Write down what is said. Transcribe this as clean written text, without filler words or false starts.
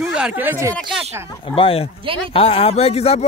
Sugar, que leche. Vaya. Ah, pues quizás.